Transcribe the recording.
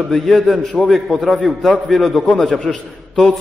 Żeby jeden człowiek potrafił tak wiele dokonać, a przecież to,